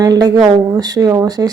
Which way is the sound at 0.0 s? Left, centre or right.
Right.